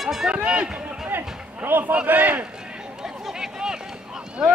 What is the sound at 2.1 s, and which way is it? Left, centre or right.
Crowd, right.